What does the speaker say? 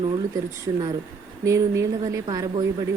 నోళ్లు తెరుచుచున్నారు. నేను నీళ్ల వలె పారబోయబడి.